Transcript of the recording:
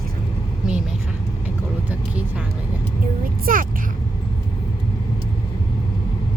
มีไหมคะไอโกรู้จักขี้ช้างหรือยัง รู้จักค่ะ